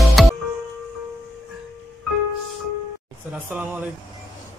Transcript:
Sir আসসালামু আলাইকুম।